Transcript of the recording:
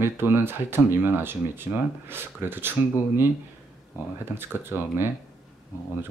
밀도는 살짝 미묘한 아쉬움이 있지만 그래도 충분히 해당 측거점에 어느 정도.